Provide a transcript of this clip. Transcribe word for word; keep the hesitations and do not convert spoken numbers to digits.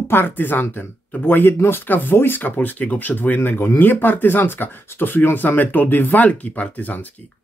Partyzantem. To była jednostka wojska polskiego przedwojennego, nie partyzancka, stosująca metody walki partyzanckiej.